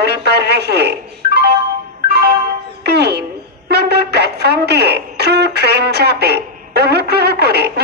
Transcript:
पर रहिए। 3 নম্বর প্ল্যাটফর্ম দিয়ে থ্রু ট্রেন যাবে। অনুগ্রহ করে।